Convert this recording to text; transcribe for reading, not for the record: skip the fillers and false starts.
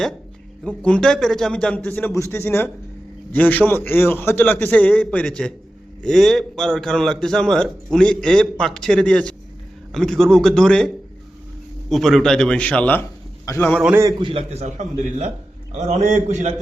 এখন কোনটাই পেরেছে আমি জানতেছি না, বুঝতেছি না। যে সময় হয়তো লাগতেছে এ পেরেছে, এ পারার কারণ লাগতেছে আমার, উনি এ পাক ছেড়ে দিয়েছে। আমি কি করবো, ওকে ধরে উপরে উঠাই দেবো ইনশাল্লাহ। আসলে আমার অনেক খুশি লাগতেছে, আলহামদুলিল্লাহ, আমার অনেক খুশি লাগতেছে।